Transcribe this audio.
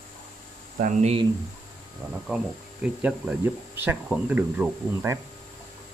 Tannin, và nó có một cái chất là giúp sát khuẩn cái đường ruột của con tép.